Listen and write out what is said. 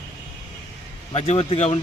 మధ్యవర్తిగా ఉండి.